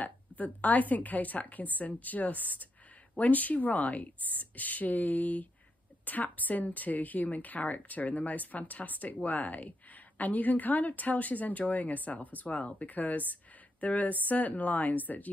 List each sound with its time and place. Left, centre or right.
0.0 s a woman's voice: left
13.3 s a sound: left
14.2 s a woman's voice: left